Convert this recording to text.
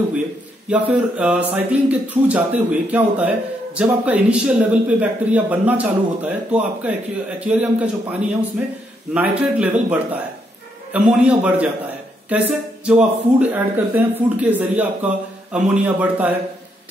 हुए या फिर साइक्लिंग के थ्रू जाते हुए क्या होता है, जब आपका इनिशियल लेवल पे बैक्टीरिया बनना चालू होता है तो आपका एक्वेरियम का जो पानी है उसमें नाइट्रेट लेवल बढ़ता है, अमोनिया बढ़ जाता है। कैसे? जब आप फूड ऐड करते हैं, फूड के जरिए आपका अमोनिया बढ़ता है।